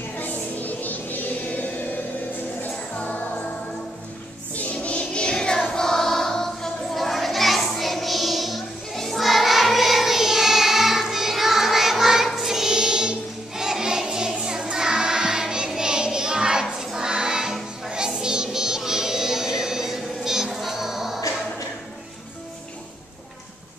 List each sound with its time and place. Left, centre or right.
0.2 s music: left
2.6 s music: left
4.6 s music: left
5.7 s a sound: centre
12.3 s music: centre